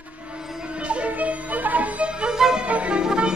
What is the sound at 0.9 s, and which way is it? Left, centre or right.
Music, right.